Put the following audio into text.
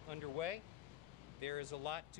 Underway. There is a lot to